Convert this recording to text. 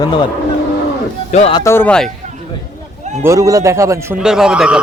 ধন্যবাদ। তো আতাউর ভাই, গরুগুলো দেখাবেন, সুন্দরভাবে দেখাবেন।